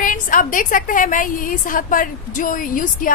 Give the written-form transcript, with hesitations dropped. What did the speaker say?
Friends, आप देख सकते हैं मैं ये इस हाथ पर जो यूज़ किया।